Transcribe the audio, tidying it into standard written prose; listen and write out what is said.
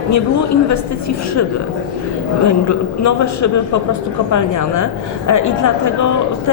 Nie było inwestycji w szyby, nowe szyby po prostu kopalniane i dlatego te